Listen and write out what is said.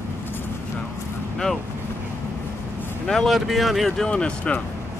No. You're not allowed to be on here doing this stuff.